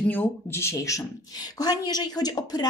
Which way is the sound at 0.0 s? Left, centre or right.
Left.